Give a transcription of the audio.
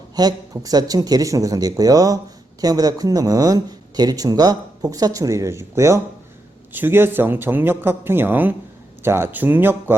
핵, 복사층, 대류층으로 구성되어 있고요. 태양보다 큰 놈은 대류층과 복사층으로 이루어져 있고요. 주계열성 정역학 평형. 자, 중력과